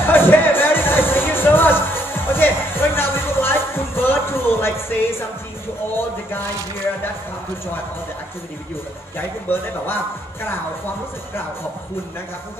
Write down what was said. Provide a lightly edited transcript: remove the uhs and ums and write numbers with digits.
Okay, very nice. Thank you so much. Okay, right now we would like คุณเบิร์ต to like say something to all the guys here that come to join all the activity with you. อยากให้คุณเบิร์ตได้แบบว่ากล่าวความรู้สึกกล่าวขอบคุณนะครับผู้